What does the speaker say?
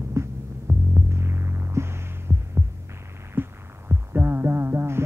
(no speech)